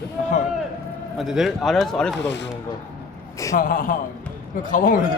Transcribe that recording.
아, 근데 내일 아래에서 올라온 거야. 그 가방 왜?